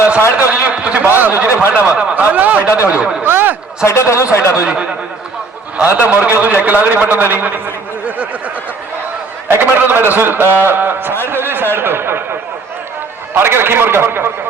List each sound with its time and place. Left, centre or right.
0.3 s a sound: centre
1.0 s a man's voice: right
1.7 s a man's voice: centre
2.6 s speech: left
2.9 s speech: centre
3.2 s a man's voice: right
3.8 s speech: left
4.6 s a man's voice: centre
9.5 s a man's voice: right
13.3 s a man's voice: right